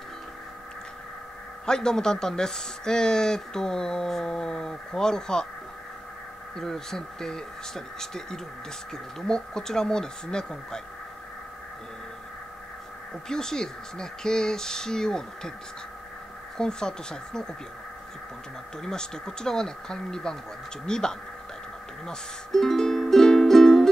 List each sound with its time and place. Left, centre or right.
1.7 s speech: centre
6.5 s speech: centre
13.3 s speech: centre
16.5 s speech: centre
18.8 s speech: centre
22.0 s music: centre